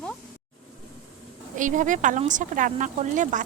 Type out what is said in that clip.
এইভাবে পালং শাক রান্না করলে।